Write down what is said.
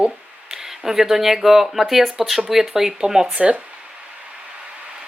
Mówię do niego: Matias, potrzebuję twojej pomocy.